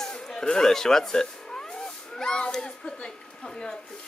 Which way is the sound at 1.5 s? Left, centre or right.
Centre.